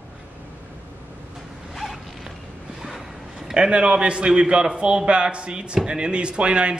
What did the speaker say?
And then obviously we've got a full back seat, and in these 29